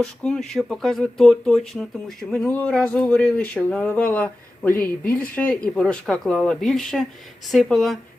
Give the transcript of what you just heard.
Ложку, що показує то точно, тому що минулого разу говорили, що наливала олії більше і порошка клала більше, сипала.